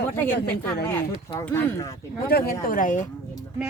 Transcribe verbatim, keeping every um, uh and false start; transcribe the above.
จะเห็นเป็นครั้งแรก ชุดสองสามห้าเป็น เจ้าเห็นตัวใด แม่